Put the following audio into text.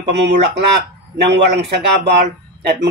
Pamumulaklak ng walang sagabal at.